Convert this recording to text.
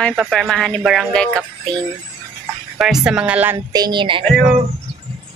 Kami paparmahan ni Barangay Captain para sa mga lantingin ani. Ayo.